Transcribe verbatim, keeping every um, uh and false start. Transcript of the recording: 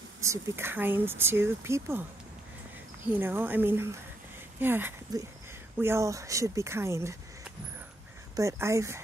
To be kind to people. You know, I mean, yeah, we, we all should be kind. But I've